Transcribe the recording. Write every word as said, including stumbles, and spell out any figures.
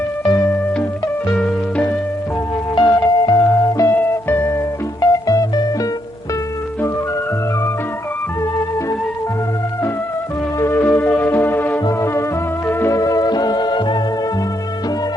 (no speech)